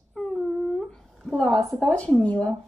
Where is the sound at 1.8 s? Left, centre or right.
Centre.